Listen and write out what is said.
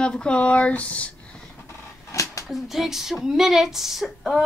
Cars, because it takes minutes.